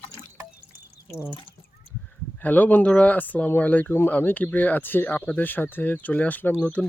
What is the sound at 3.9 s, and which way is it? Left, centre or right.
Speech, left.